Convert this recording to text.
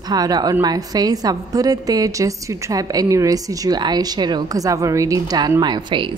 Powder on my face. I've put it there just to trap any residue eyeshadow because I've already done my face.